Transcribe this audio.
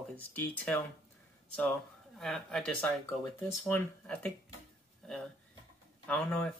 His detail. So I decided to go with this one. I think, I don't know if